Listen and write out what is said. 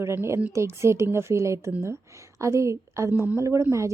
చూడండి ఎంత ఎక్సైటింగ్గా ఫీల్ అవుతుందో. అది మమ్మల్ని కూడా మ్యాజిక్.